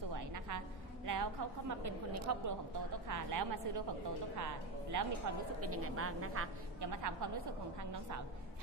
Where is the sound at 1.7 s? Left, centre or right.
Right.